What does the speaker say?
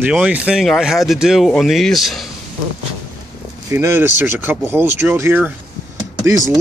The only thing I had to do on these, if you notice, there's a couple holes drilled here. These